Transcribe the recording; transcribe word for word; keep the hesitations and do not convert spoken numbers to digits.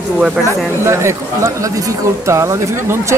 Due, per esempio. La, ecco, la, la difficoltà, la difficoltà non c'è.